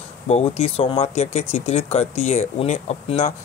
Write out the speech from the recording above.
बहुत ही सौम्यता के चित्रित करती है। उन्हें अपना।